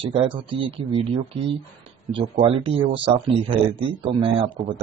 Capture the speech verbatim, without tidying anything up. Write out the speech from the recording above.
शिकायत होती है कि वीडियो की जो क्वालिटी है वो साफ़ नहीं दिखाई देती, तो मैं आपको बता।